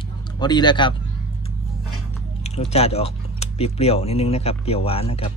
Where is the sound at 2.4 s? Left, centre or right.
Centre.